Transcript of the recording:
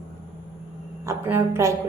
আপনারাও ট্রাই করে।